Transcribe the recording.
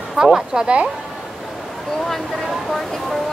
How much are they? 240 for.